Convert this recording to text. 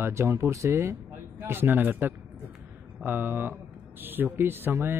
जौनपुर से कृष्णानगर तक, जो कि समय।